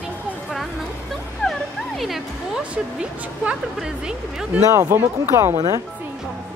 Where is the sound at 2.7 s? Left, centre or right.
Centre.